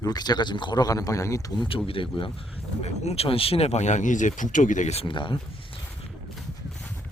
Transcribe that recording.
이렇게 제가 지금 걸어가는 방향이 동쪽이 되고요. 그다음에 홍천 시내 방향이 이제 북쪽이 되겠습니다.